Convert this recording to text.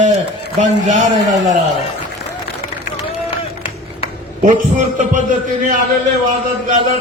बंजारे नजर आ रहे. उत्स्फूर्त पद्धतीने आलेले, वाजत गाजत.